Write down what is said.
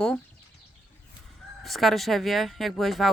W Skaryszewie, jak byłeś w